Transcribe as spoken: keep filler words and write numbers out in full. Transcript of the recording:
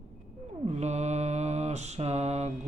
লসাগু।